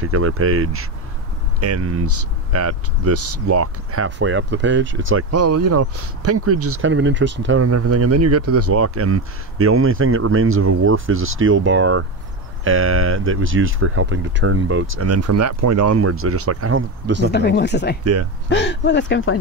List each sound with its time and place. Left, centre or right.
0.0 s speech: right
17.3 s speech: left